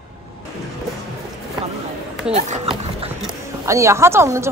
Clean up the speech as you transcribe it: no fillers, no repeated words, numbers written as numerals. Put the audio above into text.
그니까. 아니, 야, 하자 없는지.